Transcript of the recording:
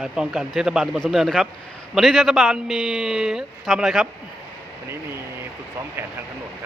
ป้องกันเทศบาลตำบลสูงเนินนะครับ วันนี้เทศบาลมี ทำอะไรครับ วันนี้มีฝึกซ้อมแผนทางถนน